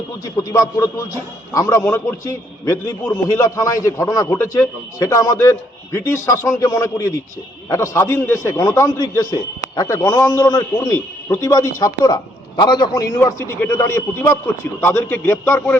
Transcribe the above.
তুলছি, প্রতিবাদ করে তুলছি। আমরা মনে করছি মেদিনীপুর মহিলা থানায় যে ঘটনা ঘটেছে সেটা আমাদের ব্রিটিশ শাসনকে মনে করিয়ে দিচ্ছে। একটা স্বাধীন দেশে, গণতান্ত্রিক দেশে একটা গণ আন্দোলনের কর্মী, প্রতিবাদী ছাত্ররা, তারা যখন ইউনিভার্সিটি গেটে দাঁড়িয়ে প্রতিবাদ করছিল, তাদেরকে গ্রেপ্তার করে।